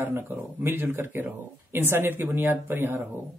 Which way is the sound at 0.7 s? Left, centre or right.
Right.